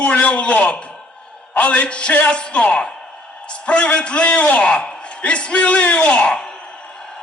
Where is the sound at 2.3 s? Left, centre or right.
Left.